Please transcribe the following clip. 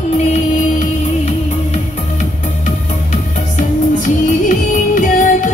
你，深情的。